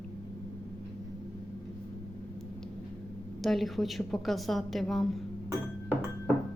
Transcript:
Далі хочу показати вам.